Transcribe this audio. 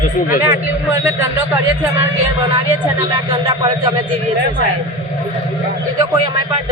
અમે આટલી ઉંમરમાં ધંધો કરીએ છીએ, અમારા ઘેર બનાવીએ છીએ અને અમે આ ધંધા પર જ અમે જીવીએ છીએ સાહેબ. બીજો કોઈ અમારી પાસે.